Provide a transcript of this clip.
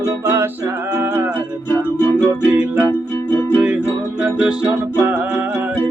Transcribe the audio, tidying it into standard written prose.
ভালোবাসার দাম ন দিলা, ও তুই হন দূষণ পাই।